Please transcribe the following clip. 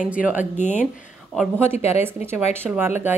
Again, और बहुत ही प्यारा है। इसके नीचे वाइट शलवार लगाई।